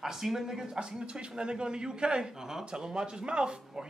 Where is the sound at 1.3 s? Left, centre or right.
Right.